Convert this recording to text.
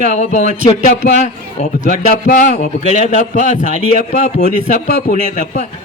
ಒಬ್ಬ ಚಿಟ್ಟಪ್ಪ, ಒಬ್ಬ ದೊಡ್ಡಪ್ಪ, ಒಬ್ಬ ಗೆಳೆಯದಪ್ಪ, ಸಾಲಿಯಪ್ಪ, ಪೊಲೀಸಪ್ಪ, ಪುಣ್ಯದಪ್ಪ.